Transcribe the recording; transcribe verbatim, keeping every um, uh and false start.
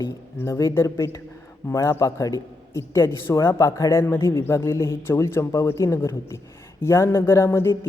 नवेदरपेठ, मळा पाखाडी इत्यादी सोळा पाखाड्यांमध्ये विभागलेले हे चौल चंपावती नगर होते. या नगरामध्ये.